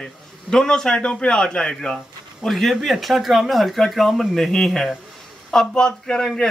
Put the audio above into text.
दोनों साइडों पे आ जाएगा। और ये भी अच्छा काम है, हल्का काम नहीं है। अब बात करेंगे।